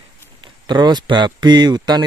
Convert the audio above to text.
Terus babi hutan.